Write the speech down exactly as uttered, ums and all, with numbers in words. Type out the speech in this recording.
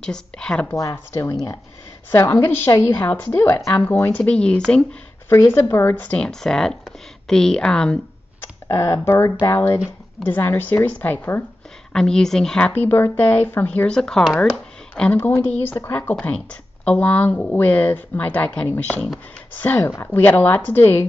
Just had a blast doing it. So I'm gonna show you how to do it. I'm going to be using Free as a Bird stamp set, the um, uh, Bird Ballad Designer Series paper. I'm using Happy Birthday from Here's a Card, and I'm going to use the crackle paint along with my die cutting machine. So we got a lot to do.